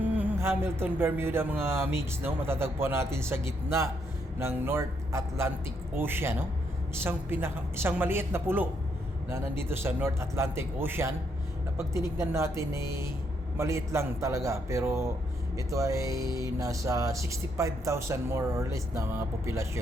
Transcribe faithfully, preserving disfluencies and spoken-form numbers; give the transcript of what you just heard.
Hamilton, Bermuda, mga migs, no, matatagpuan natin sa gitna ng North Atlantic Ocean, no? Isang pinaka, isang maliit na pulo na nandito sa North Atlantic Ocean na pag tinignan natin ay maliit lang talaga, pero ito ay nasa sixty-five thousand more or less na mga populasyon.